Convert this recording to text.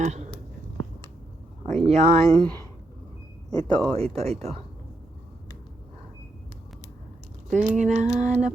Ayan. Ito, oh, ito, ito. Ito yung hinahanap.